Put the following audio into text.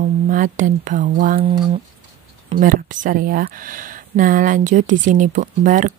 Tomat dan bawang merah besar ya. Nah, lanjut di sini Bu Mbar.